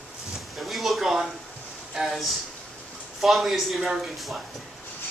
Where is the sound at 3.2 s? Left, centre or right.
Centre.